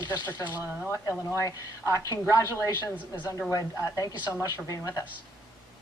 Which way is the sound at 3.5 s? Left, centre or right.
Left.